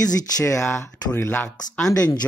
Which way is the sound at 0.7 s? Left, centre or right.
Left.